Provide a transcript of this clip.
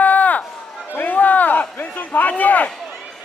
좋아. 왼손 바지.